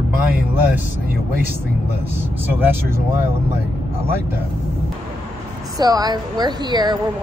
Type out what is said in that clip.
Buying less and you're wasting less. So that's the reason why I'm like, I like that. So we're here, we're